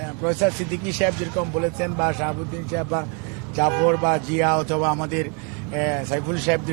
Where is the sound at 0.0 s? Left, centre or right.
Centre.